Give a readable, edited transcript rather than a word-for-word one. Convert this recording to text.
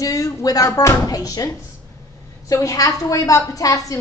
Do with our burn patients. So we have to worry about potassium.